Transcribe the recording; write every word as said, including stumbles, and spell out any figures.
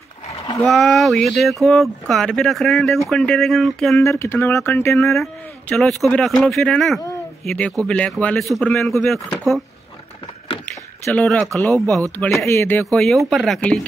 वाह ये देखो कार भी रख रहे हैं, देखो कंटेनर के अंदर कितना बड़ा कंटेनर है। चलो इसको भी रख लो फिर, है ना। ये देखो ब्लैक वाले सुपरमैन को भी रखो, चलो रख लो, बहुत बढ़िया। ये देखो ये ऊपर रख ली।